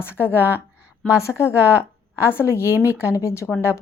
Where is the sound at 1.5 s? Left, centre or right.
Centre.